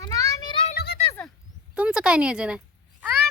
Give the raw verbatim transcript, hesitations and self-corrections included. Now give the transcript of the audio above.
आणि आम्ही राहिलो का तसं? तुमचं काय नियोजन आहे?